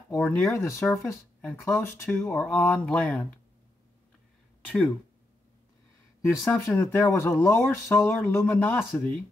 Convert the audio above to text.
or near the surface and close to or on land. 2. The assumption that there was a lower solar luminosity.